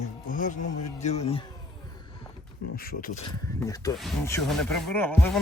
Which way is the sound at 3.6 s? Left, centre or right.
Centre.